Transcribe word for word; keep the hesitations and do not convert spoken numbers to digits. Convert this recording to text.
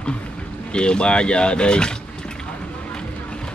Chiều ba giờ đi.